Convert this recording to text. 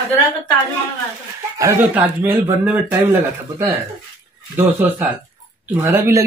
आगरा का ताजमहल। अरे तो ताजमहल बनने में टाइम लगा था, पता है, 200 साल। तुम्हारा भी लग।